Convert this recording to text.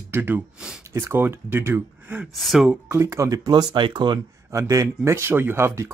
Doodoo. It's called Doodoo. So click on the plus icon and then make sure you have the